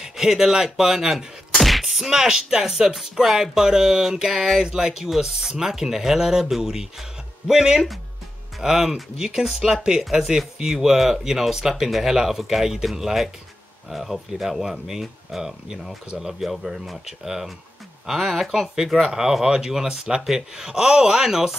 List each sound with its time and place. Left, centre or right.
0.0 s speech: centre